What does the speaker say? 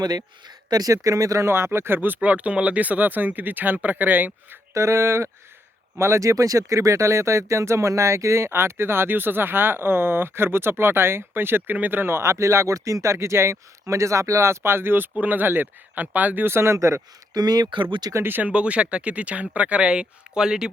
मध्ये. तर शेतकरी मित्रांनो, आपला खरबूज प्लॉट तुम्हाला दिसत असेल किती छान प्रकारे आहे. तर मला जे पण शेतकरी भेटायला येत आहेत त्यांचं म्हणणं आहे की 8 ते 10 दिवसाचा हा खरबूजचा प्लॉट आहे. पण शेतकरी मित्रांनो, आपली लागवड 3 तारखेची आहे, म्हणजेच आपल्याला आज 5 दिवस पूर्ण झालेत. आणि 5 दिवसानंतर तुम्ही खरबूजची कंडिशन बघू शकता किती छान प्रकारे आहे, क्वालिटी.